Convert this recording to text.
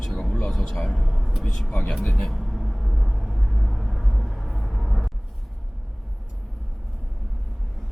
제가 몰라서 잘 위치 파악이 안 되네요.